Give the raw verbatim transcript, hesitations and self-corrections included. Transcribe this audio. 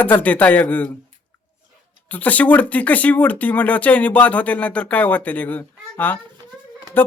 झालते ताया ग. तू तशी वडती, कशी वडती म्हणल्यावर चैनी बाद होतेल नाही तर काय होतेल ग? हा.